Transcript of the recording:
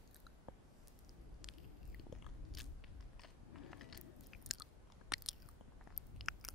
(no speech)